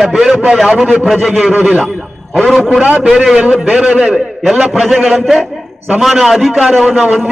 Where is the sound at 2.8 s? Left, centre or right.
Right.